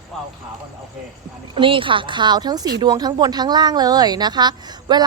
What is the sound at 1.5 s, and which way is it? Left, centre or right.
A woman's voice, centre.